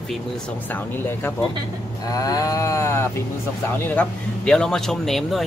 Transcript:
ฝีมือสองสาวนี้เลยครับผม ฝีมือสองสาวนี่เลยครับ เดี๋ยวเรามาชมเหนมด้วย